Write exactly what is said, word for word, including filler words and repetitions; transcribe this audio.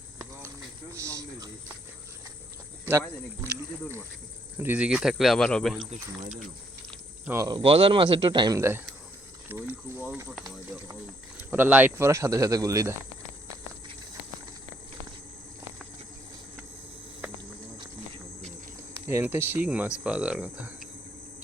যাক, রিজিকি থাকলে আবার হবে। তো সময় দেন। ও, গজার মাছ একটু টাইম দেয়। শৈল খুব অল্প সময় দেয়, অল্প। ওরা লাইট পড়ার সাথে সাথে গুল্লি দেয়। কি শব্দ! এনতে শিং মাছ পাওয়া যাওয়ার কথা।